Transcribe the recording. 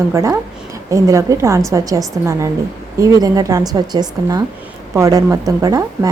కూడా ఇందులోకి ట్రాన్స్ఫర్ చేస్తున్నానండి. ఈ విధంగా ట్రాన్స్ఫర్ చేసుకున్న పౌడర్ మొత్తం కూడా.